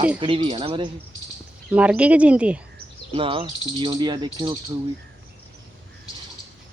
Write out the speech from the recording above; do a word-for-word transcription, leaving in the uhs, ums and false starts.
آکڑی وی آ نا میرے ایہہ۔ مر گئی کہ جندی ہے؟ نہ، جیوندی آ، دیکھے اٹھو گی۔